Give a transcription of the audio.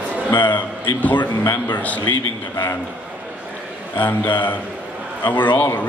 Important members leaving the band, and we're all